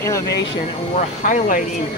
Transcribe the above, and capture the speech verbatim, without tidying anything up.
Innovation, and we're highlighting.